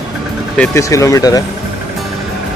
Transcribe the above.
33 kilometre है।